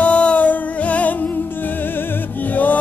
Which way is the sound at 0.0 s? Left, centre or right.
Left.